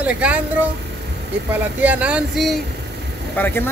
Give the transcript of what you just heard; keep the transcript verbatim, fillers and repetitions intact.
Alejandro y para la tía Nancy. ¿Para quién más?